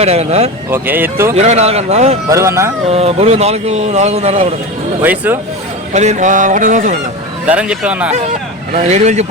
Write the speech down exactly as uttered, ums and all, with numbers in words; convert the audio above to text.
అన్న. ఓకే, ఎత్తు? ఇరవై నాలుగు అన్న. బరువు అన్న? ఆ, బరువు నాలుగు నాలుగున్నర ఉంటుంది. వయసు? పదిహేను, ఆ, ఒకటి సంవత్సరం అన్న. ధర అని చెప్పావన్నా? అన్న, ఏడు వేలు.